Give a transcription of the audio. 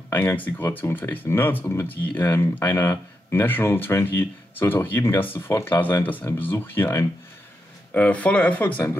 Eingangsdekoration für echte Nerds und mit einer National 20 sollte auch jedem Gast sofort klar sein, dass ein Besuch hier ein voller Erfolg sein wird.